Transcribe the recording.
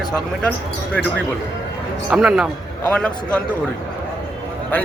শখ মেটান, তো এটুকুই বলবো। আপনার নাম? আমার নাম সুকান্ত ঘড়ুই। বাড়ি।